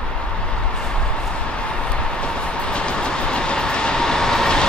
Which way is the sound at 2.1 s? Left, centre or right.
Centre.